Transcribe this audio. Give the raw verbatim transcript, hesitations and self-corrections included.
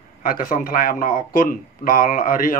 ហើយក៏សូមថ្លែងអំណរអគុណដល់រាជ